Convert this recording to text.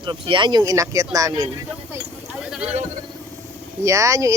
Yan yung inakyat namin. Yan yung